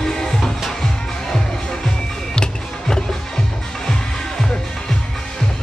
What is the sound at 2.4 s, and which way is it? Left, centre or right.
Music, centre.